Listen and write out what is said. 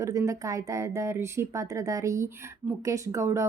ಕಾಯ್ತಾ ಇದ್ದ ರಿಷಿ ಪಾತ್ರಧಾರಿ ಮುಖೇಶ್ ಗೌಡ.